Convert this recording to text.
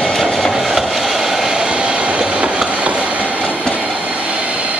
(no speech)